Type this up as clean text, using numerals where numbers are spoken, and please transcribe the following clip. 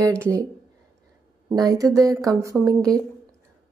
Weirdly, neither they are confirming it.